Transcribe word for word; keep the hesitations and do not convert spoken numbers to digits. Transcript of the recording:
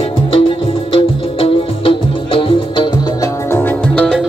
(no speech)